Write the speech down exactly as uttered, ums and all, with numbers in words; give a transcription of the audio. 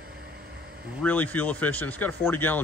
Really fuel efficient. It's got a forty gallon